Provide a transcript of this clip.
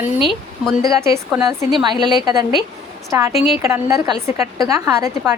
అన్నీ ముందుగా చేసుకోవాల్సింది మహిళలే కదండి. స్టార్టింగ్ ఇక్కడ అందరూ కలిసికట్టుగా హారతి.